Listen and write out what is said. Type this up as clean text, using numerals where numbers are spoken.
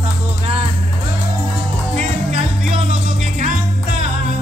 A tu hogar, el cardiólogo que canta.